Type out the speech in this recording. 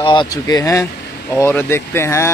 आ चुके हैं और देखते हैं।